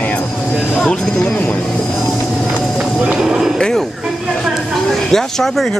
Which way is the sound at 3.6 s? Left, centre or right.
Centre.